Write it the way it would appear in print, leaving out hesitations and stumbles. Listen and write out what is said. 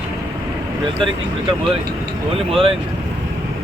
ఇప్పుడు వెళ్తారు. ఇప్పుడు ఇక్కడ ఓన్లీ మొదలైంది.